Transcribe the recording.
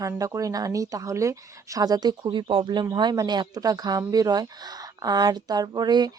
ঠান্ডা করে না নিই তাহলে সাজাতে খুবই প্রবলেম হয়, মানে এতটা ঘাম বেরোয়। আর তারপরে।